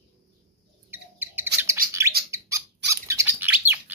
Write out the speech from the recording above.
(no speech)